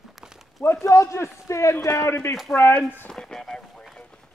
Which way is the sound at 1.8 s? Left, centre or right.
Left.